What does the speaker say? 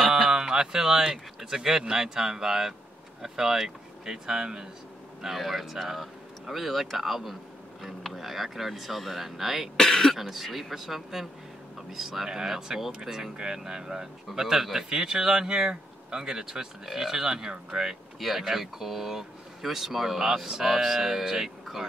I feel like it's a good nighttime vibe. I feel like daytime is not where it's at. I really like the album, and like I could already tell that at night, I'm trying to sleep or something, I'll be slapping the whole thing. It's a good night vibe. But the features on here, don't get it twisted. The features on here were great. Yeah, like J. Cole. He was smart. Offset, J. Cole.